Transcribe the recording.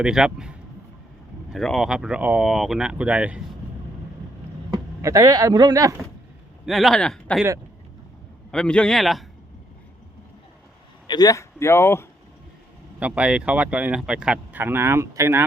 สวัสดีครับ รอครับรอคุณนะคุณใด ไอ้เต้ไอ้หมูร่มเนี่ย นี่เหรอเนี่ยตายเลย เอาไปมันเยอะแง่เหรอ เดี๋ยว ต้องไปเข้าวัดก่อนเลยนะไปขัดถังน้ำแทงน้ำ